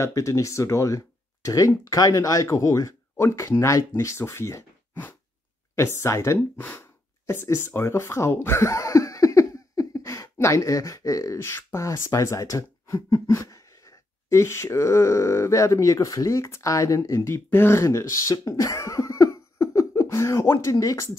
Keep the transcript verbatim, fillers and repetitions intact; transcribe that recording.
Bitte nicht so doll, trinkt keinen Alkohol und knallt nicht so viel. Es sei denn, es ist eure Frau. Nein, äh, äh, Spaß beiseite. Ich äh, werde mir gepflegt einen in die Birne schütten. Und den nächsten